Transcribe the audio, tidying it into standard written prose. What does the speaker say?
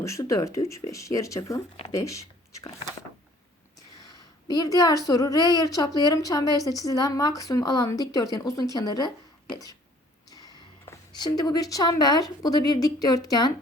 Oluştu? 4, 3, 5. Yarıçapım 5 çıkar. Bir diğer soru, R yarıçaplı yarım çember içinde çizilen maksimum alanlı dikdörtgenin uzun kenarı nedir? Şimdi bu bir çember, bu da bir dikdörtgen.